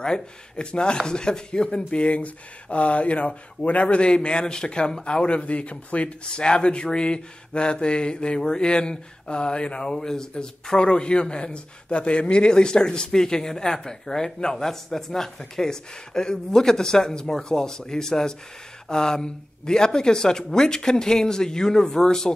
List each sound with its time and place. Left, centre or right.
0.0 s speech: left
6.2 s speech: left